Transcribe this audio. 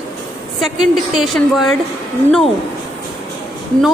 Second dictation word, no. No.